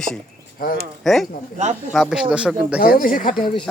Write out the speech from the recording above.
বেশি, হ্যাঁ, লাভ বেশি। দর্শক কিন্তু দেখেন। বেশি খাটে বেশি।